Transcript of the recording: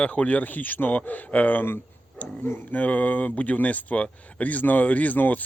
Олігархічного будівництва, різного.